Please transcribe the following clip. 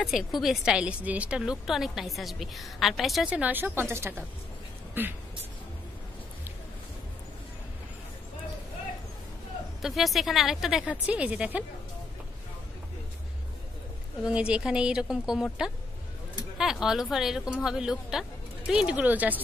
আছে, খুবই স্টাইলিশ জিনিসটা, লুকটা অনেক নাইস আসবে। আর প্রাইসটা হচ্ছে 950 টাকা। তো ফিয়ার্স এখানে আরেকটা দেখাচ্ছি, এই যে দেখেন, এবং এই যে এখানে এইরকম কোমরটা, হ্যাঁ অল ওভার এরকম হবে লুকটা। প্রিন্টগুলো জাস্ট।